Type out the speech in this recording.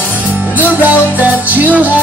The road that you have.